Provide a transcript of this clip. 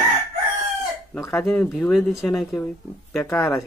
না কাজে ভিউয়ে দিচ্ছে না কেউ, বেকার আছে।